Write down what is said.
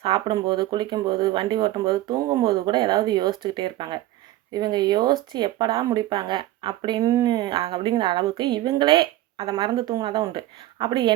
சாப்பிடும்போது, குளிக்கும்போது, வண்டி ஓட்டும்போது, தூங்கும்போது கூட ஏதாவது யோசிச்சுக்கிட்டே இருப்பாங்க. இவங்க யோசித்து எப்படா முடிப்பாங்க அப்படிங்கிற அளவுக்கு இவங்களே அதை மறந்து தூங்கினா தான் உண்டு. அப்படி.